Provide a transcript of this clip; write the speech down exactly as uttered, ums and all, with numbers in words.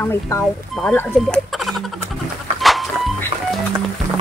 May tao. Bahala dyan.